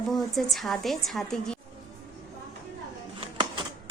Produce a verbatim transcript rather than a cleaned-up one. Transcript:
হচ্ছে ছাদে, ছাদে গিয়ে।